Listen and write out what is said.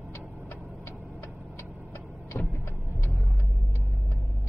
(no speech)